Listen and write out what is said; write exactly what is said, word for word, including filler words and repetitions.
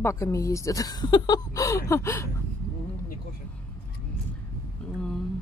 Собаками ездят. Не кофе.